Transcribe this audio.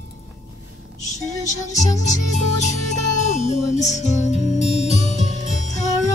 时常想起过去的温存，它让。